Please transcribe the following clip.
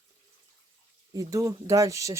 Іду далі.